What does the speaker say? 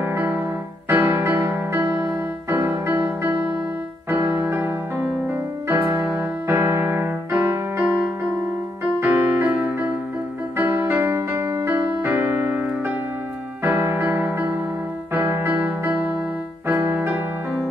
(no speech)